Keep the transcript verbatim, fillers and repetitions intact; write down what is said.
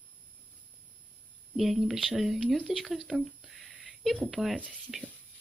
Я небольшое гнездочко там и купается себе.